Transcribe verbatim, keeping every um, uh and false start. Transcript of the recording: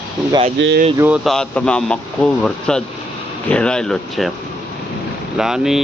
કેમ કે આજે જુઓ તો આ તમે આમ આખો વરસાદ ઘેરાયેલો જ છે. એટલે આની.